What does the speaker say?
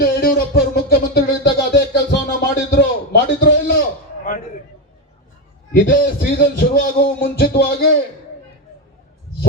ಯಡಿಯೂರಪ್ಪ ಅವರು ಮುಖ್ಯಮಂತ್ರಿಗಳಿದ್ದಾಗ ಅದೇ ಕೆಲಸವನ್ನ ಮಾಡಿದ್ರು. ಮಾಡಿದ್ರು ಇಲ್ಲ? ಇದೇ ಸೀಸನ್ ಶುರುವಾಗುವ ಮುಂಚಿತವಾಗಿ.